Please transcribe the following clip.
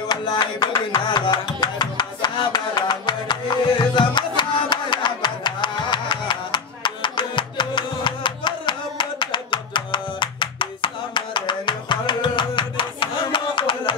Wallaay bëgg naa la, yaay sama saabara bari, sama saabara bada di sama reeni xol, di sama xol.